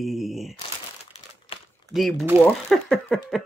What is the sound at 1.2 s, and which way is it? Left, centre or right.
Crumpling, left.